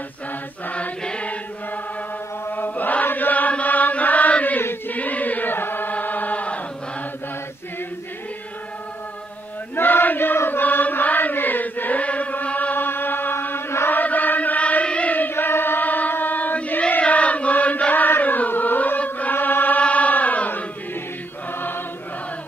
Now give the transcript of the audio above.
Basasa neza, baryama nk'abikira, bagasinzira, nanyurwa nkanezerwa, nagana hirya ngira ngo ndaruhuka.